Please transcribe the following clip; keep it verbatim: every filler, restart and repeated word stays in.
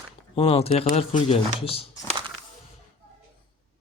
on altıya kadar full gelmişiz.